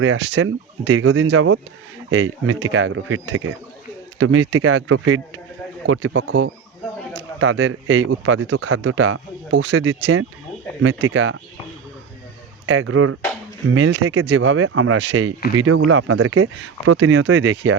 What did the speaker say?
আসছেন দীর্ঘদিন যাবৎ এই মৃত্তিকা অ্যাগ্রোফিড থেকে। তো মৃত্তিকা অ্যাগ্রোফিড কর্তৃপক্ষ তাদের এই উৎপাদিত খাদ্যটা পৌঁছে দিচ্ছেন মৃত্তিকা অ্যাগ্রোর মিল থেকে, যেভাবে আমরা সেই ভিডিওগুলো আপনাদেরকে প্রতিনিয়তই দেখিয়ে।